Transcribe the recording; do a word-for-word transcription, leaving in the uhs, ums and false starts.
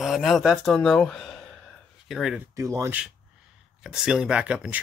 Uh, now that that's done though, getting ready to do lunch. Got the ceiling back up and